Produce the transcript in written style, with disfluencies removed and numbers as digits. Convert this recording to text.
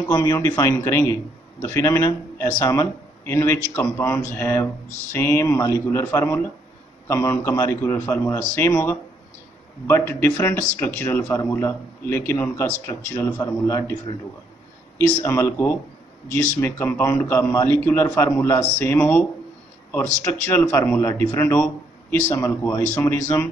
को हम यूँ डिफाइन करेंगे, the phenomenon ऐसा अमल in which compounds have same molecular formula, compound का molecular formula same होगा but different structural formula, लेकिन उनका structural formula different होगा। इस अमल को जिसमें कंपाउंड का molecular formula same हो और structural formula different हो, इस अमल को आइसोमरिज्म।